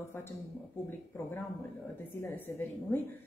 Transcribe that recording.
Facem public programul de Zilele Severinului.